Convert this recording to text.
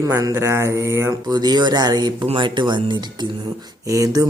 മന്ത്രാലയം പുതിയൊരറിയിപ്പുമായിട്ട് വന്നിരിക്കുന്നു. ഏതു.